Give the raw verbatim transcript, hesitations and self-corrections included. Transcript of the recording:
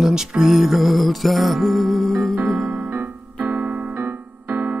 Spiegelzelt.